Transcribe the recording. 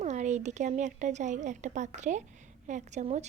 আর এইদিকে আমি একটা পাত্রে 1 চামচ।